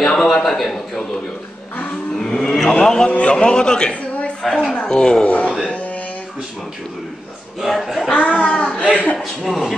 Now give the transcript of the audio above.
山形県の郷土料理ですね。山形県。すごいそうなんだ。おお。で福島の郷土料理だそう。ああ。そうなんだ。